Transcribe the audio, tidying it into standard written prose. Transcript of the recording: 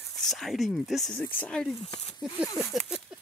Exciting. This is exciting.